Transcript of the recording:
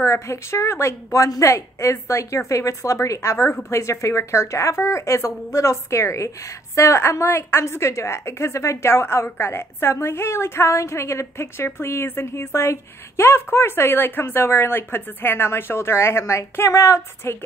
For a picture, like one that is like your favorite celebrity ever who plays your favorite character ever, is a little scary. So I'm like, I'm just gonna do it because if I don't, I'll regret it. So I'm like, hey, like Colin, can I get a picture, please? And he's like, yeah, of course. So he like comes over and like puts his hand on my shoulder. I have my camera out to take